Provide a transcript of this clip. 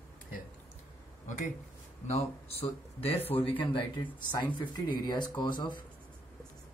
Here. Okay, now so therefore we can write it sine 50 degree as cos of